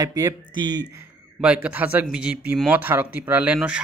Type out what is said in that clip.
IPFT bai kwthajak BJP Motha rok Tipraland no.